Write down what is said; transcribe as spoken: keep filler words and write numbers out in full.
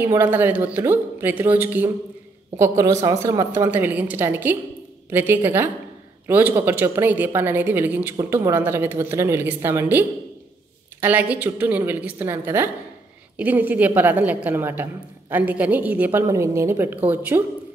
ఈ మూడు వందల అరవై ఐదు ఒత్తులు ప్రతిరోజుకి ఒక్కొక్క రోజు సంవత్సరం మొత్తం అంతా వెలిగించడానికి ప్రత్యేకగా రోజుకొకటి చొప్పున ఈ దీపాన్ని అనేది వెలిగించుకుంటూ మూడు వందల అరవై ఐదు ఒత్తులను వెలిగిస్తామండి. అలాగే చుట్టూ నేను వెలిగిస్తున్నాను కదా, ఇది నిత్య దీపారాధన లెక్క అనమాట. అందుకని ఈ దీపాలు మనం ఎన్నైనా పెట్టుకోవచ్చు.